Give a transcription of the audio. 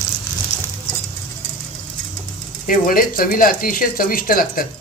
हे वडे चवीला अतिशय चविष्ट लागतात.